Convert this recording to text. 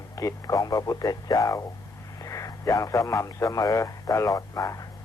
กิจของพระพุทธเจ้า อย่างสม่ำเสมอตลอดมา